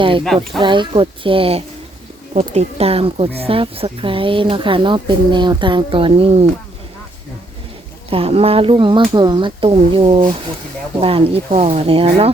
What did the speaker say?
กดไลค์กดแชร์ กดติดตามกด Subscribe เนาะค่ะเนาะเป็นแนวทางตอนนี้ กะมาลุ่มมาห่มมาตุ่มอยู่ บ้านอีพ่อแล้วเนาะ